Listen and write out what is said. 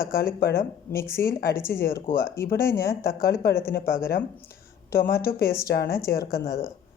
തക്കാളിപ്പഴം മിക്സിയിൽ അടിച്ച് ചേർക്കുക. ഇവിടെ ഞാൻ തക്കാളിപ്പഴത്തിന് പകരം ടൊമാറ്റോ പേസ്റ്റാണ് ചേർക്കുന്നത്.